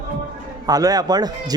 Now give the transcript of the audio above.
आलो आहे आपण.